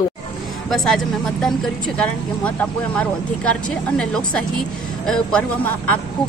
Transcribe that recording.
બસ આજે મેં મતદાન કર્યું છે, કારણ કે મત આપવો એ મારો અધિકાર છે અને લોકશાહી પર્વમાં આ ખૂબ.